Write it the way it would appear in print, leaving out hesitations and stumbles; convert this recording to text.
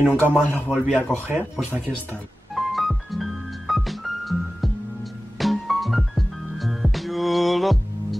Y nunca más los volví a coger, pues aquí están.